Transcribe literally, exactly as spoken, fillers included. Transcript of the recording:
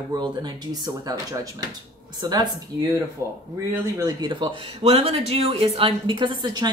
World, and I do so without judgment. So that's beautiful. Really, really beautiful. What I'm gonna do is I'm, because it's a Chinese